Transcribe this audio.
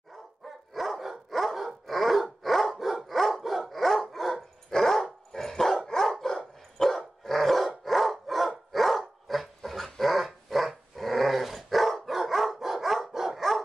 (no speech)